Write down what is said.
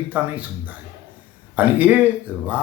નહીં સમજાય. અને એ વાત.